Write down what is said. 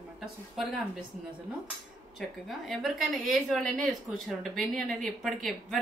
అనమాట. సూపర్గా అనిపిస్తుంది అసలు. చక్కగా ఎవరికైనా ఏజ్ వాళ్ళైనా వేసుకోవచ్చు అనమాట. బెన్నీ అనేది ఎప్పటికీ ఎవరు.